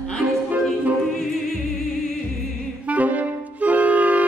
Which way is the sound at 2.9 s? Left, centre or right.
Right.